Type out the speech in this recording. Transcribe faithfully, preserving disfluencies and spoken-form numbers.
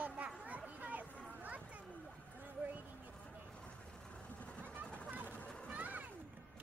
We're eating it tomorrow. We're eating it today.